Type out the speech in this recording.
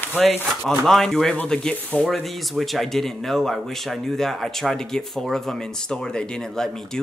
Play online. You were able to get 4 of these, which I didn't know. I wish I knew that. I tried to get 4 of them in store. They didn't let me do